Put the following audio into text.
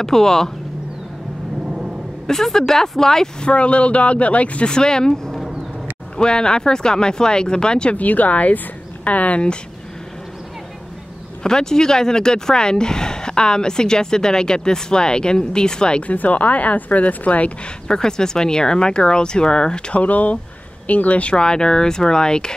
Pool. This is the best life for a little dog that likes to swim. When I first got my flags, a bunch of you guys and a good friend suggested that I get this flag and these flags. And so I asked for this flag for Christmas one year, and my girls, who are total English riders, were like,